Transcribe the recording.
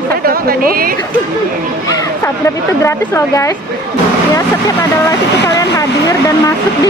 Subscribe dulu. Subscribe itu gratis loh guys. Ya, setiap ada live itu kalian hadir dan masuk di